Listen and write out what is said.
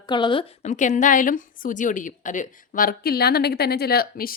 വർക്കുള്ളത് നമുക്ക് എന്തായാലും സൂചി ഒടിയും. അത് വർക്കില്ലാന്നുണ്ടെങ്കിൽ തന്നെ ചില.